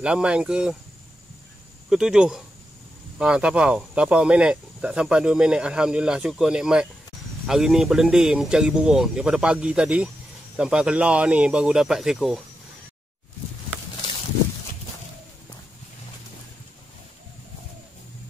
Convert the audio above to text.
Laman ketujuh. Ha, tapau minit. Tak sampai 2 minit. Alhamdulillah, syukur nikmat. Hari ni berlendir mencari burung. Daripada pagi tadi sampai kelar ni baru dapat seekor.